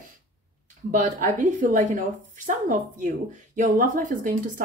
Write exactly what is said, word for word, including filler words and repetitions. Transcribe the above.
But I really feel like, you know, for some of you, your love life is going to start.